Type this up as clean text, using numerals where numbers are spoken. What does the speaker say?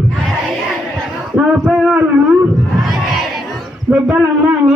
నా ఉపయోగాలను, పెద్దలందరినీ.